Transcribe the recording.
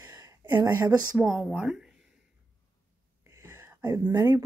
And I have a small one. I have many.